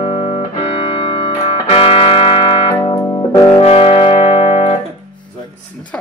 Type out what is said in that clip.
Zavisno.